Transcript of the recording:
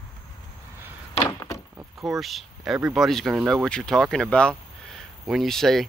Of course, everybody's going to know what you're talking about when you say